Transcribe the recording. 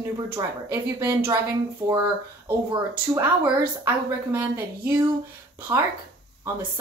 Uber driver. If you've been driving for over 2 hours, I would recommend that you park on the